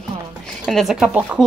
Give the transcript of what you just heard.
And there's a couple cool